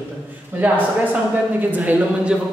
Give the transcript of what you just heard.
म्हणजे असं काय सांगता येत नाही की झायलम म्हणजे फक्त.